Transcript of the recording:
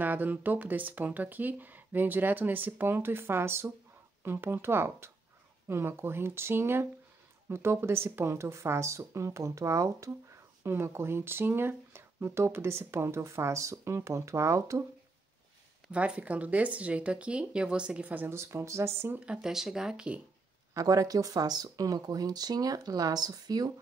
Nada no topo desse ponto aqui, venho direto nesse ponto e faço um ponto alto. Uma correntinha, no topo desse ponto eu faço um ponto alto, uma correntinha, no topo desse ponto eu faço um ponto alto. Vai ficando desse jeito aqui e eu vou seguir fazendo os pontos assim até chegar aqui. Agora, aqui eu faço uma correntinha, laço o fio.